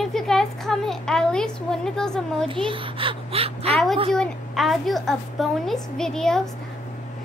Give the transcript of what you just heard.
If you guys comment at least one of those emojis, I'll do a bonus video.